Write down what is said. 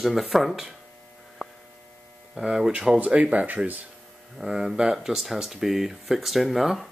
In the front, which holds 8 batteries, and that just has to be fixed in now.